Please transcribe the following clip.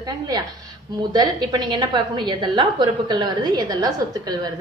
இருக்காங்க இல்லையா? முதல் இப்போ நீங்க என்ன பார்க்கணும், எதெல்லாம் பொறுப்புகள் வருது, எதெல்லாம் சொத்துக்கள் வருது.